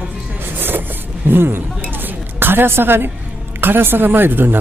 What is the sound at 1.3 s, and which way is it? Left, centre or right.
Speech, right.